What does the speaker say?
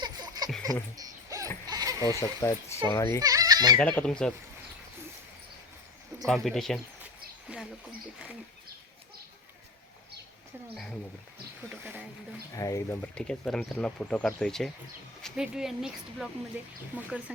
पाहू शकतायत सोनाली. मग झालं का तुमचं कॉम्पिटिशन? झालं कॉम्पिटिशन. चला, फोटो काढा एकदम. हा, एकदम बरं. ठीक आहे, तर मित्रांनो, फोटो काढतो याचे. भेटूया नेक्स्ट ब्लॉगमध्ये मकर.